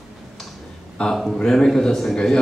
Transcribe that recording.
A u vreme kada sam ga ja